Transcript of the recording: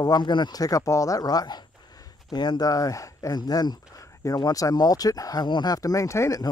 I'm going to take up all that rock, and then, you know, once I mulch it, I won't have to maintain it no